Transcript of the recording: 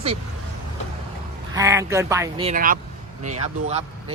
10แพงเกินไปนี่นะครับ นี่ครับดูครับ